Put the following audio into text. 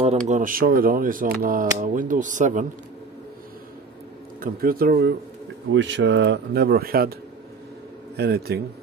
What I'm gonna show it on is on Windows 7 computer, which never had anything.